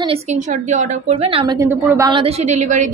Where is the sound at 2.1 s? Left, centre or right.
Right.